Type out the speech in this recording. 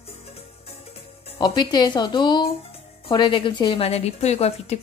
업비트에서도 거래대금 제일 많은 리플과 비트.